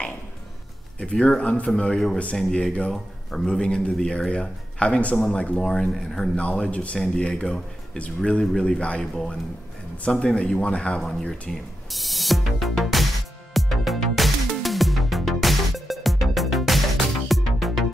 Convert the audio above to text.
If you're unfamiliar with San Diego or moving into the area, having someone like Lauren and her knowledge of San Diego is really, really valuable and something that you want to have on your team.